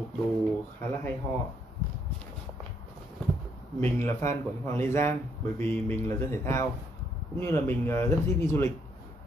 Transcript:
Đồ khá là hay ho. Mình là fan của anh Hoàng Lê Giang bởi vì mình là dân thể thao cũng như là mình rất thích đi du lịch.